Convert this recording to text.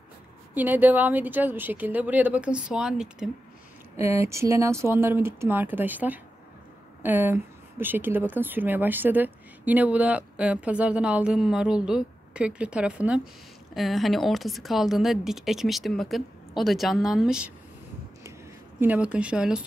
Yine devam edeceğiz bu şekilde. Buraya da bakın soğan diktim. Çillenen soğanlarımı diktim arkadaşlar. Bu şekilde bakın sürmeye başladı. Yine bu da pazardan aldığım maruldu. Köklü tarafını hani ortası kaldığında dik ekmiştim bakın. O da canlanmış. Yine bakın şöyle.